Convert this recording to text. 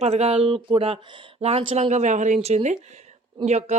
పథకాలు కూడా లాంఛనంగా వ్యవహరించింది. ఈ యొక్క.